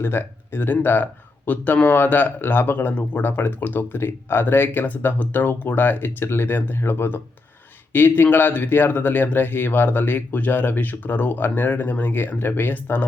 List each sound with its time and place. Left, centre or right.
0.0 s speech: left